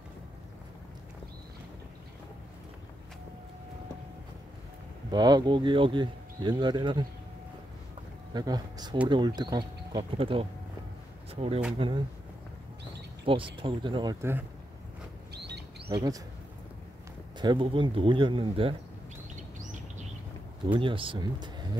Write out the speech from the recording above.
마곡이 여기 옛날에는 내가 서울에 올 때 가끔가다 서울에 오면은 버스 타고 지나갈 때 여기가 대부분 논이었는데, 논이었음.